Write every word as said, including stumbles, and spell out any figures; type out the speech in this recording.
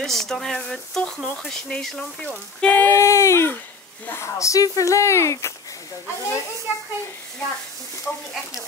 Dus dan hebben we toch nog een Chinese lampion. Yay! Nou. Superleuk! Alleen ik heb geen... Ja, het is ook niet echt heel